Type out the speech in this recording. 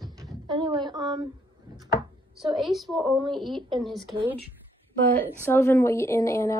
Anyway, so Ace will only eat in his cage, but Sullivan will eat in and